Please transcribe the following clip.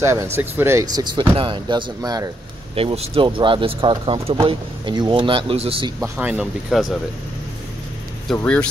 7, 6'8", 6'9", doesn't matter. They will still drive this car comfortably, and you will not lose a seat behind them because of it. The rear